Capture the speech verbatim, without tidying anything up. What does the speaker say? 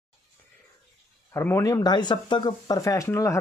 Harmonium ढाई सप्तक professional.